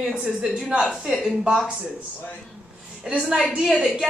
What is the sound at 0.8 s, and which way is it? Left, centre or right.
Speech, centre.